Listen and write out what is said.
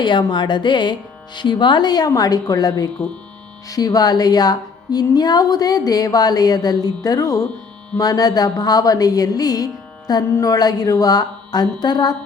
ಮಾಡದೆ ಶಿವಾಲಯ ಮಾಡಿಕೊಳ್ಳಬೇಕು. ಶಿವಾಲಯ ಇನ್ಯಾವುದೇ ದೇವಾಲಯದಲ್ಲಿದ್ದರೂ ಮನದ ಭಾವನೆಯಲ್ಲಿ ತನ್ನೊಳಗಿರುವ ಅಂತರಾತ್ಮ.